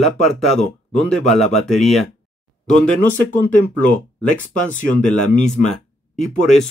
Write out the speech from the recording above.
Apartado donde va la batería, donde no se contempló la expansión de la misma, y por eso.